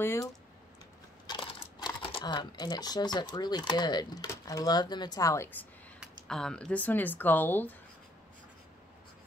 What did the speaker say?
Blue. And it shows up really good. I love the metallics. This one is gold.